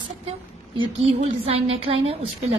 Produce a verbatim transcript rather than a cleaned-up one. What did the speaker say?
सकते हो। ये जो की hole design neck line है उस पर।